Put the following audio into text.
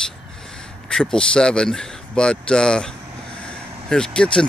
777, but it gets in.